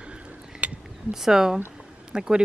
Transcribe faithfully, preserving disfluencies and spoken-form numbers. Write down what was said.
So, like, what do